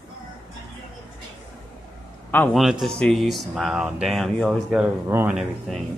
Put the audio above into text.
I wanted to see you smile. Damn, you always got to ruin everything.